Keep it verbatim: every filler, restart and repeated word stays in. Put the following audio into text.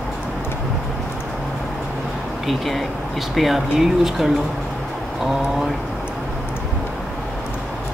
ठीक है, इस पर आप ये यूज़ कर लो। और।